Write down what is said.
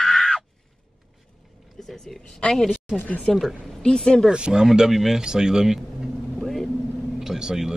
Is that serious? I ain't had this since December. December. Well, I'm a W man, so you love me. What? So you love